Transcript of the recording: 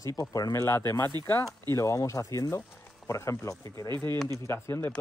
Así, pues ponerme la temática y lo vamos haciendo. Por ejemplo, que queréis identificación de